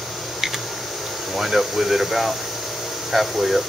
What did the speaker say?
Wind up with it about halfway up.